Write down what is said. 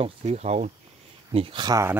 ต้องซื้อเขา นี่ข่านะ